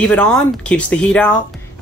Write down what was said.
Leave it on, keeps the heat out.